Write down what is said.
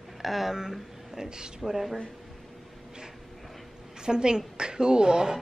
Just whatever. Something cool.